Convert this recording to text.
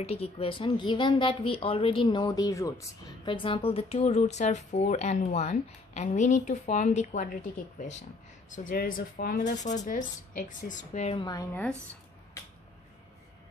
Equation given that we already know the roots. For example, the two roots are 4 and 1, and we need to form the quadratic equation. So there is a formula for this: x square minus